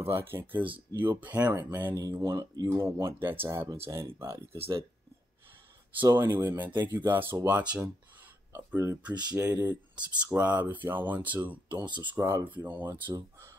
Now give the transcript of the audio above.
I can, because you're a parent, man, and you won't want that to happen to anybody. Because that. So anyway, man, thank you guys for watching. I really appreciate it. Subscribe if y'all want to. Don't subscribe if you don't want to.